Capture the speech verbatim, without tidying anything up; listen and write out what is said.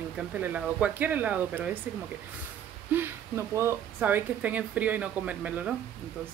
Me encanta el helado, cualquier helado, pero ese como que no puedo saber que esté en el frío y no comérmelo, ¿no? Entonces.